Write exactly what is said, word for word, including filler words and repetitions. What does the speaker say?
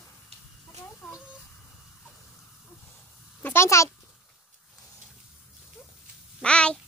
Let's go inside. Bye.